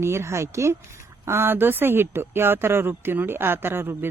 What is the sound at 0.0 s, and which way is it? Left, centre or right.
Speech, right.